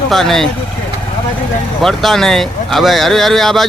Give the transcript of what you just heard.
પડતા નહીં, પડતા નહીં. હવે હરવે હરવે આ બાજુ.